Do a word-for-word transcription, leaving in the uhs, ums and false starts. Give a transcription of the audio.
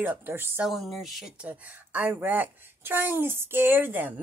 Up. They're selling their shit to Iraq, trying to scare them.